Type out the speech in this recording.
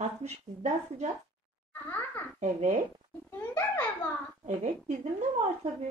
Asmış, biz de asacağız. Aa, Evet. Bizim de mi var? Evet, bizim de var tabii.